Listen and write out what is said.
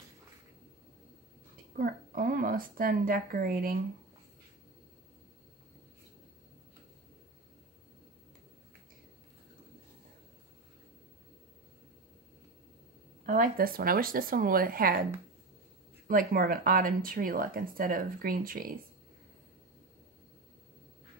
I think we're almost done decorating. I like this one. I wish this one would had like more of an autumn tree look instead of green trees.